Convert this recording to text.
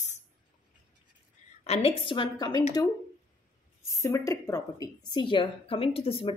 And next one, coming to symmetric property. See here, coming to the symmetric.